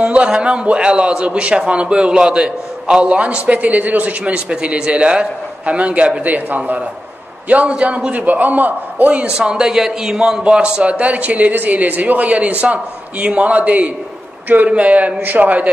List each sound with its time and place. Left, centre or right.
0.0 s a man's voice: right
9.4 s a man's voice: centre
10.4 s a man's voice: right